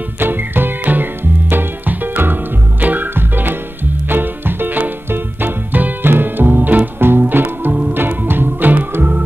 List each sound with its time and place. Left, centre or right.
0.2 s music: right
7.9 s organ: right